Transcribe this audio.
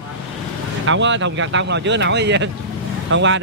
Không có thùng cạc tông nào chứa nổi gì. Hôm qua.